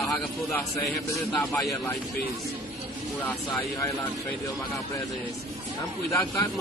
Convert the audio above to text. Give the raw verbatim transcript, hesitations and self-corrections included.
Barraca Flor da Serra, representar a Bahia lá em peso. Por açaí, vai lá, fé em Deus, marcar a presença. Vamos cuidar que tá.